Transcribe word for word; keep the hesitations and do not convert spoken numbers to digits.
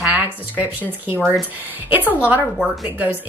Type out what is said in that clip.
Tags, descriptions, keywords. It's a lot of work that goes